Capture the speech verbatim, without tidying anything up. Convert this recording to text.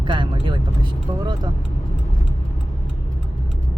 Вмикаємо лівий показчик повороту.